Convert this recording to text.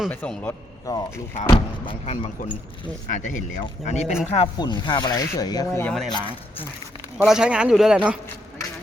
ไปส่งรถก็ลูกค้าบางท่านบางคนอาจจะเห็นแล้ว อันนี้เป็นคราบฝุ่นคราบอะไรเฉยๆก็คือยังไม่ได้ล้าง พอเราใช้งานอยู่ด้วยแหละเนาะ